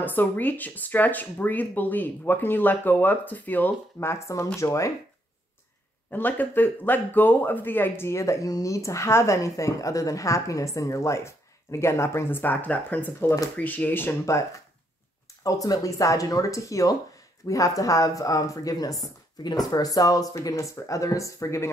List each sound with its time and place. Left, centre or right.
0.0 s speech: left
4.1 s speech: left
6.0 s speech: left
15.4 s speech: left